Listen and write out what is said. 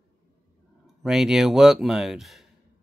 Radio work mode.